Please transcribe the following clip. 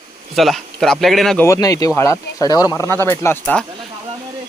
चला तर आपल्याकडे ना गवत नाही इथे व्हाळात, सड्यावर मरणाचा भेटला असता.